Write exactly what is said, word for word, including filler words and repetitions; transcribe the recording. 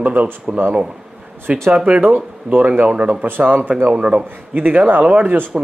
ఉండదలుచుకున్నాను. Switch ఆపేయడం, దూరంగా ఉండడం, ప్రశాంతంగా ఉండడం, ఇది కానీ అలవాటు చేసుకున్న.